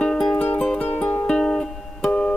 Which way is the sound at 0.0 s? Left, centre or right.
Centre.